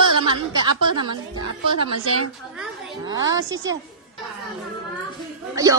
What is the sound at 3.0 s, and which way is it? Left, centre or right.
Speech, centre.